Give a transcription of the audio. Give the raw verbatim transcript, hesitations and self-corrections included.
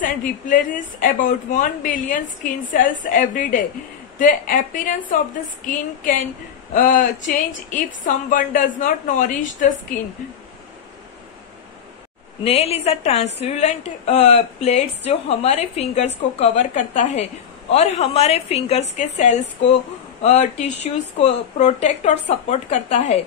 And replaces about one billion skin cells every day. The appearance of the skin can uh, change if someone does not nourish the skin. Nail is a translucent plates जो हमारे fingers को cover करता है और हमारे fingers के sales को, tissues को प्रोटेक्ट और सपोर्ट करता है।